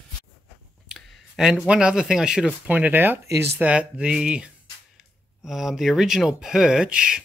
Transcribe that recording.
And one other thing I should have pointed out is that the original perch